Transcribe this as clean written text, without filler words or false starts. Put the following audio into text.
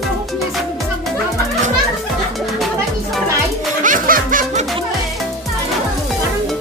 Buhok niya sabog-sabog.